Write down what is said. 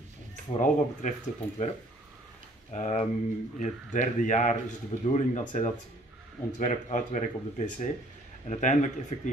Vooral wat betreft het ontwerp. In het derde jaar is het de bedoeling dat zij dat ontwerp uitwerken op de PC en uiteindelijk effectief.